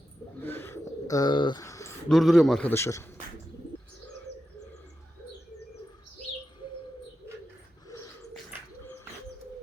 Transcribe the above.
Durduruyorum arkadaşlar.